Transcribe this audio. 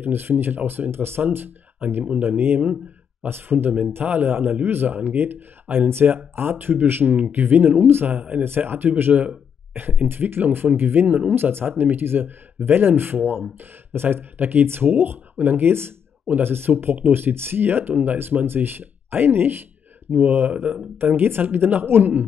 Und das finde ich halt auch so interessant an dem Unternehmen, was fundamentale Analyse angeht, einen sehr atypischen Gewinn und Umsatz, eine sehr atypische Entwicklung von Gewinn und Umsatz hat, nämlich diese Wellenform. Das heißt, da geht's hoch und dann geht's, und das ist so prognostiziert und da ist man sich einig, nur dann geht's halt wieder nach unten.